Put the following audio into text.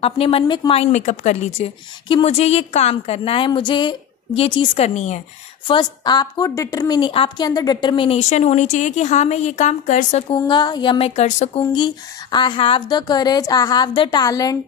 अपने मन में एक माइंड मेकअप कर लीजिए कि मुझे ये काम करना है, मुझे ये चीज़ करनी है। फर्स्ट आपके अंदर डिटर्मिनेशन होनी चाहिए कि हाँ, मैं ये काम कर सकूँगा या मैं कर सकूँगी। I have the courage, I have the talent.